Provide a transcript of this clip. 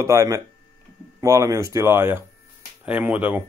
Taimme valmiustilaa ja ei muuta kuin.